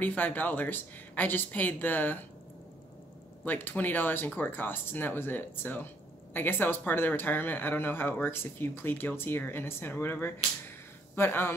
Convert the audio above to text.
$45. I just paid the like $20 in court costs and that was it. So I guess that was part of the retirement. I don't know how it works if you plead guilty or innocent or whatever. But